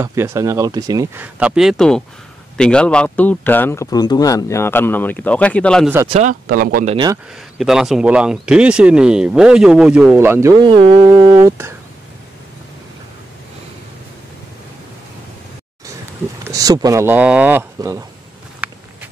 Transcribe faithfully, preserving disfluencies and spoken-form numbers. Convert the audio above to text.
Biasanya kalau di sini, tapi itu tinggal waktu dan keberuntungan yang akan menemani kita. Oke, kita lanjut saja dalam kontennya. Kita langsung pulang di sini. Woyo woyo, lanjut. Subhanallah, subhanallah.